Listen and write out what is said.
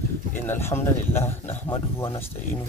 إن الحمد لله نحمده ونستعينه.